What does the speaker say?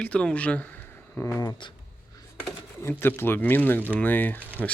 Фільтром вже. От. І теплообмінник до неї ось.